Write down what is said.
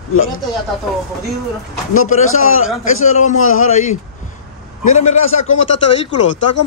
Este ya está todo jodido. No, pero esa ya la vamos a dejar ahí. Miren, mi raza, cómo está este vehículo. Está